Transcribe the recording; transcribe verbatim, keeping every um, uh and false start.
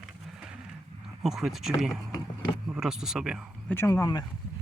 Uchwyt drzwi po prostu sobie wyciągamy.